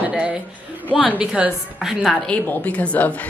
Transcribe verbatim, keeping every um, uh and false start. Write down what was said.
A day. One, because I'm not able because of